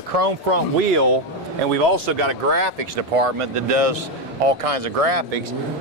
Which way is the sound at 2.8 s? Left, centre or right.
Right.